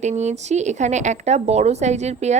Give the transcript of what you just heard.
নিয়েছি। এখানে একটা বড় সাইজের পেঁয়াজ।